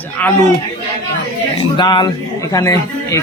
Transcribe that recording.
আলু, ডাল এখানে।